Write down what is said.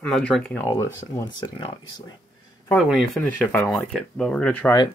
I'm not drinking all this in one sitting, obviously. Probably won't even finish it if I don't like it, but we're going to try it.